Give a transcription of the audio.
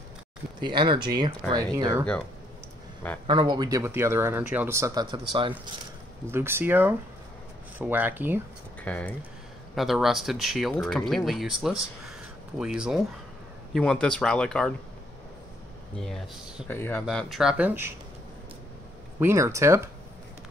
The energy right here. There we go. Matt. I don't know what we did with the other energy. I'll just set that to the side. Luxio. Thwackey. Okay. Another Rusted Shield. Green. Completely useless. Weasel. You want this Rowlet card? Yes. Okay, you have that. Trapinch. Wiener Tip.